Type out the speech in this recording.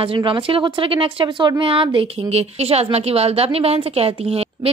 नाज़रीन, drama serial Khudsar के next episode में आप देखेंगे कि शाज़मा की वालदा अपनी बहन से कहती हैं,